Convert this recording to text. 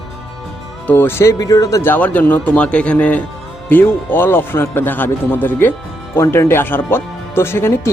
তো সেই ভিডিওটাতে যাওয়ার জন্য তোমাকে এখানে view all option একটা দেখাবে তোমাদেরকে কন্টেন্টে আসার পর। তো সেখানে ক্লিক।